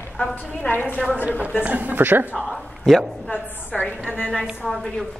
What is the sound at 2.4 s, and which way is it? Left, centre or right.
Speech, centre.